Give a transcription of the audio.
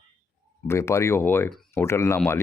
વેપારીઓ હોય, હોટલના માલિક.